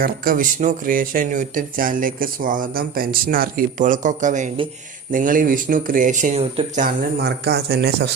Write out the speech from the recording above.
അവർക്ക് Vishnu creation YouTube ചാനലിലേക്ക് സ്വാഗതം. പെൻഷൻ അറിയിപ്പുകൾക്കൊക്കെ വേണ്ടി നിങ്ങൾ ഈ വിഷ്ണു creation YouTube channel മറക്കാതെ തന്നെ.